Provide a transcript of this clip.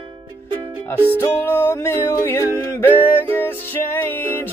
I stole a million beggars' change.